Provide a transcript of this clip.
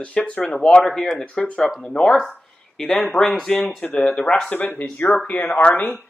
The ships are in the water here and the troops are up in the north. He then brings into the rest of it his European army.